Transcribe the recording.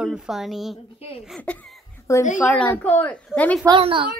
Funny. Okay. Let me fart on. Let me fart on.